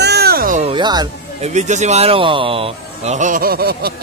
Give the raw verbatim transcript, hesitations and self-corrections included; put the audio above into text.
Oh, yan. May video si Manong, oh. Oh.